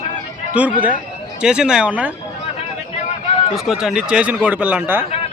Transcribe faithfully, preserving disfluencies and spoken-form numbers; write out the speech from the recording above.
తూర్పుదే. చేసిందా ఏమన్నా? చూసుకోవచ్చండి, చేసిన కోడి పిల్ల అంట.